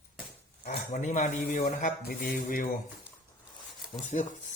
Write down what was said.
วันนี้มารีวิวนะครับรีวิว ผมซื้อ